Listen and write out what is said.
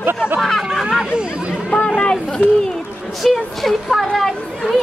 Паразит, чистый паразит.